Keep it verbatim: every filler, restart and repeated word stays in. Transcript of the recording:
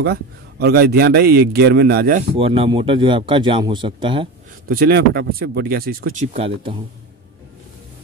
होगा। और गाइस ध्यान रहे ये गियर में ना जाए, वरना मोटर जो है आपका जाम हो सकता है। तो चलिए मैं फटाफट से बढ़िया से इसको चिपका देता हूँ।